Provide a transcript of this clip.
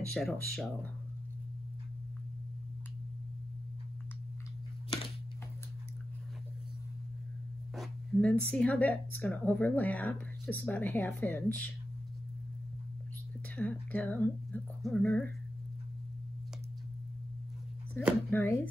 It'll show. And then see how that's going to overlap, just about a half inch. Push the top down the corner. Does that look nice?